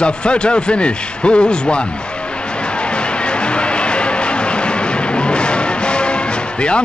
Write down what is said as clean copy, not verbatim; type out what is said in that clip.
A photo finish. Who's won? The